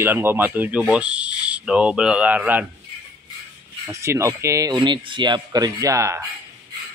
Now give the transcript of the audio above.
9,7 bos, double gardan. Mesin oke, unit siap kerja.